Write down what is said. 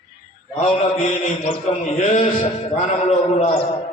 కావున దీనిని మొత్తం ఏ స్థానంలో కూడా.